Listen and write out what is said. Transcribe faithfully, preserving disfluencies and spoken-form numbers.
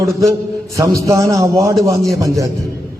കൊടുത്ത് സംസ്ഥാന അവാർഡ് വാങ്ങിയ പഞ്ചായത്ത്.